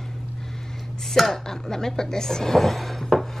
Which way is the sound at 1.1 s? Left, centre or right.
Centre.